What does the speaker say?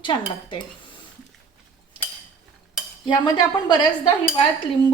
छान लागते. यामध्ये आपण बऱ्याचदा हिवाळ्यात लिंबू.